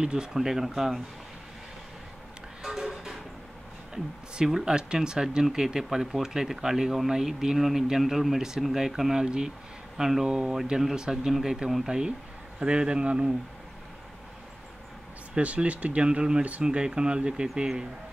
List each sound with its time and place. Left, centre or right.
0.0 s speech: centre
2.6 s train: centre
4.5 s speech: centre
12.5 s speech: centre
15.3 s speech: right